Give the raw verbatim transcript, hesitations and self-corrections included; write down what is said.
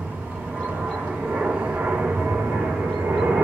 (no speech)